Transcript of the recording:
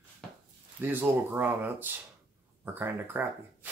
These little grommets are kind of crappy.